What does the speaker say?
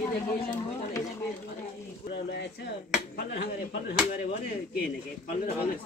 फल्लो ठाउँ गरे, फल्लो ठाउँ गरे भन्यो, केही न केही फल्लो ठाउँ।